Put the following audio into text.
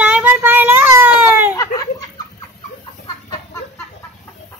ไหนมันไปเลย